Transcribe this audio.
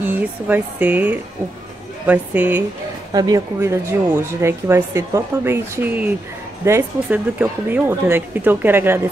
E isso vai ser a minha comida de hoje, né? Que vai ser totalmente 10% do que eu comi ontem, né? Então eu quero agradecer.